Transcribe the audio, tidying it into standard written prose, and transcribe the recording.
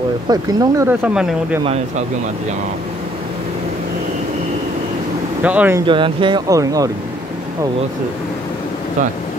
会屏东6队上半年5点满的钞票嘛这样哦。要2019年天2020 2524，算。